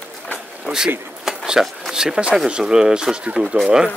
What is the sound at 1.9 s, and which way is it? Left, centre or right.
Speech, centre.